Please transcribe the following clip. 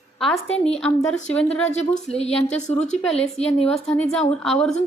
आज त्यांनी आमदार शिवेंद्रराजे भोसले यांच्या सुरुची पॅलेस या निवासस्थानी जाऊन आवर्जून.